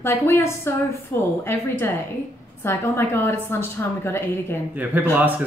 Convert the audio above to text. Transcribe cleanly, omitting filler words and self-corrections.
Like, we are so full every day. It's like, oh my God, it's lunchtime, we've got to eat again. Yeah, people ask